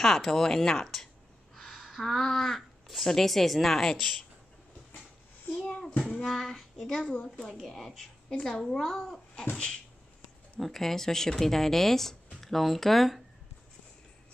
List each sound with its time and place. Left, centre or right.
0.0 s speech: centre
5.7 s a child's voice: left
6.3 s child singing: centre
6.9 s speech: centre
10.6 s speech: centre